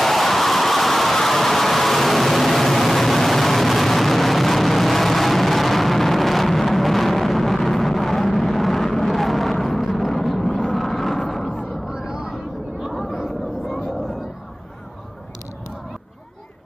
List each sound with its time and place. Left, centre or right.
0.0 s a sound: centre
11.9 s vehicle: centre
12.9 s chatter: centre